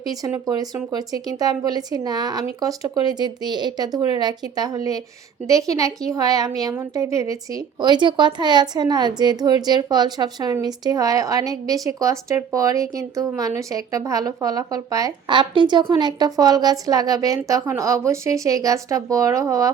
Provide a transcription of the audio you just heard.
পিছনে পরিশ্রম করছি। কিন্তু আমি বলেছি না, আমি কষ্ট করে যদি এটা ধরে রাখি তাহলে দেখি না কি হয়, আমি এমনটাই ভেবেছি। ওই যে কথায় আছে না যে ধৈর্যের ফল সবসময় মিষ্টি হয়, অনেক বেশি কষ্টের পরে কিন্তু মানুষ একটা ভালো ফলাফল পায়। আপনি যখন একটা ফল গাছ লাগাবেন তখন অবশ্যই সেই গাছটা বড় হওয়া।